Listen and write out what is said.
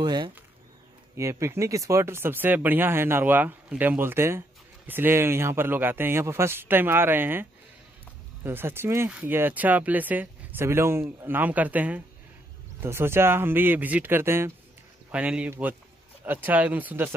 है। ये picnic spot सबसे बढ़िया है, नारवा डैम बोलते हैं, इसलिए यहाँ पर लोग आते हैं। यहाँ पर फर्स्ट टाइम आ रहे हैं तो सच में ये अच्छा प्लेस है, सभी लोग नाम करते हैं, तो सोचा हम भी ये विजिट करते हैं। फाइनली बहुत अच्छा एकदम सुंदर।